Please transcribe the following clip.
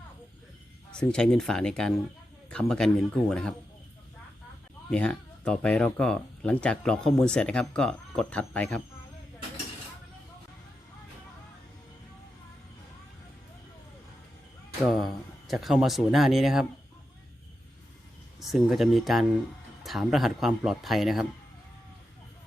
ซึ่งใช้เงินฝากในการค้ำประกันเงินกู้นะครับ นี่ฮะต่อไปเราก็หลังจากกรอกข้อมูลเสร็จนะครับ ก็กดถัดไปครับ ก็จะเข้ามาสู่หน้านี้นะครับ ซึ่งก็จะมีการถามรหัสความปลอดภัยนะครับ